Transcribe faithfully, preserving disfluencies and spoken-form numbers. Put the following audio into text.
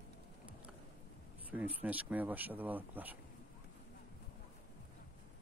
Suyun üstüne çıkmaya başladı balıklar.